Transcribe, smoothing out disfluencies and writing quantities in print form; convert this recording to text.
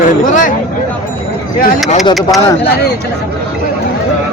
अवधा तर पाहा ना.